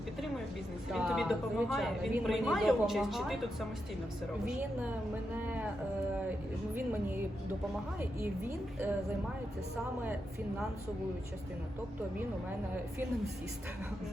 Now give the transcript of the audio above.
Підтримує в бізнесі, він Так, тобі допомагає, звичайно. Він Він мені приймає участь, чи допомагає. ти тут самостійно все робиш? Він мені допомагає, і він займається саме фінансовою частиною. Тобто він у мене фінансист.